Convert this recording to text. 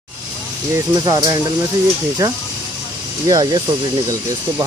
ये इसमें से आ रहा है हैंडल में से, ये खींचा, ये आ गया सॉकेट निकल के। इसको बाहर।